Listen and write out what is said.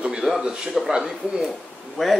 Miranda chega pra mim com um L.